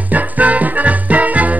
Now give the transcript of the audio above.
(no speech)